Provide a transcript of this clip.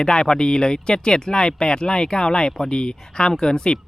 ได้พอดีเลย 7 ไร่ 8 ไร่ 9 ไร่พอดี ห้ามเกิน 10